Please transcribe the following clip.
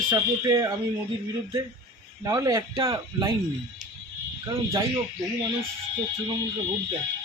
সাপোর্টে আমি মোদির বিরুদ্ধে, নাহলে একটা লাইন নেই। কারণ যাই হোক, বহু মানুষ তো তৃণমূলকে ভোট দেয়।